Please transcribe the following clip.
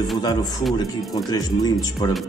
Vou dar o furo aqui com 3 mm para